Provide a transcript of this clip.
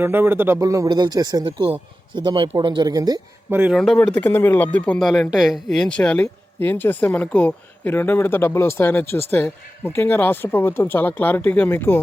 రెండో విడత డబ్బులను విడుదల చేసేందుకు సిద్ధమైపోవడం జరిగింది. మరి రెండో విడత కింద మీరు లబ్ధి పొందాలంటే ఏం చేయాలి, ఏం చేస్తే మనకు ఈ రెండో విడత డబ్బులు వస్తాయనేది చూస్తే, ముఖ్యంగా రాష్ట్ర ప్రభుత్వం చాలా క్లారిటీగా మీకు